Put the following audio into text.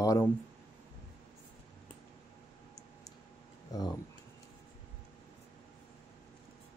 Bottom.